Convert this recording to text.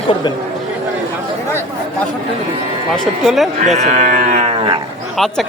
করবেন? 62 হলে বেচেন। আচ্ছা।